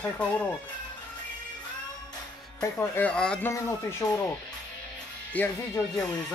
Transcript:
Хайха, урок. Хайха, одну минуту еще урок. Я видео делаю.